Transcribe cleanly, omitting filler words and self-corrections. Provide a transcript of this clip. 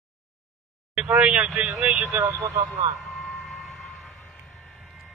Прийняв, ціль знищити, расход одна.